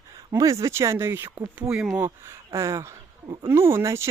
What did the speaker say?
Ми, звичайно, їх купуємо, ну, найчастіше.